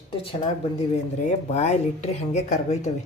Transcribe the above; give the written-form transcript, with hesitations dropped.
ಎಷ್ಟು ಚೆನ್ನಾಗಿ ಬಂದಿವೆ ಅಂದರೆ ಬಾಯಲ್ಲಿಟ್ಟರೆ ಹಾಗೆ ಕರ್ಗೋಯ್ತವೆ.